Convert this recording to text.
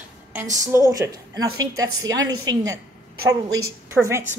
and slaughtered. And I think that's the only thing that probably prevents